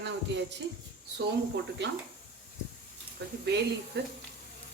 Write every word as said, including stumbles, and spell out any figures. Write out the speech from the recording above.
எண்ணெய் ஊற்றியாச்சு. சோம்பு போட்டுக்கலாம். கொஞ்சம் பே லீஃபு.